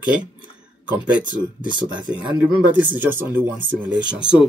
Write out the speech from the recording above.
Okay, compared to this other thing. And remember, this is just only one simulation. So